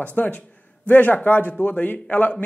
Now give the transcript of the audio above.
Bastante. Veja a CAD toda aí, ela.